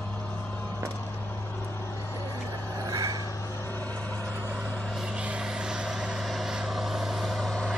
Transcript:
(no speech)